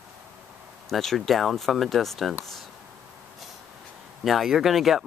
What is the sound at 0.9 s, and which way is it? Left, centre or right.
Speech, centre.